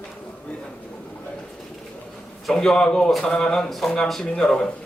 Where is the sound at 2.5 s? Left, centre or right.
Centre.